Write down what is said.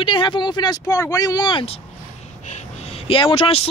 We didn't have fun with Finesse Park. What do you want? Yeah, we're trying to.